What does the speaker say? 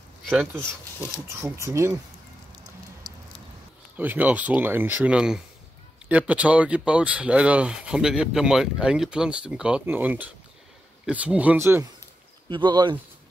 Scheint es ganz gut zu funktionieren. Habe ich mir auch so einen schönen Erdbeertower gebaut. Leider haben wir die Erdbeeren mal eingepflanzt im Garten und jetzt wuchern sie überall.